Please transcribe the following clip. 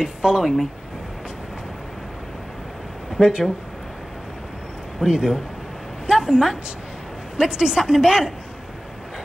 Following me. Mitchell, what are you doing? Nothing much. Let's do something about it.